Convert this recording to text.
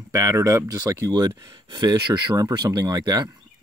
Battered up just like you would fish or shrimp or something like that.